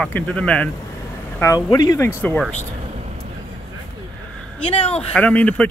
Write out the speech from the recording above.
Talking to the men. What do you think's the worst? You know, I don't mean to put